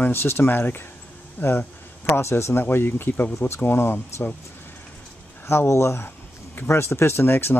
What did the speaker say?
In a systematic process, and that way you can keep up with what's going on. So I will compress the piston next, and